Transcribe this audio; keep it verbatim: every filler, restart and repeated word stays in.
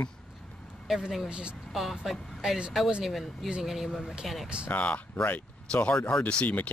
Everything was just off. Like I just I wasn't even using any of my mechanics. Ah, right. So hard, hard to see mechanics.